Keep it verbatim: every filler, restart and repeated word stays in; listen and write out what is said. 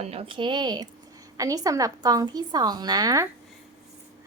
โอเค อันนี้สำหรับกองที่สองนะ